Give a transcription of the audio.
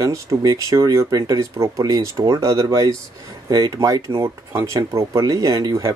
To make sure your printer is properly installed, otherwise it might not function properly and you have